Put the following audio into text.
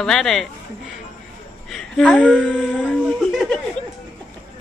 Bare.